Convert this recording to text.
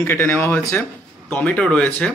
কেটে নেওয়া হয়েছে, টমেটো রয়েছে।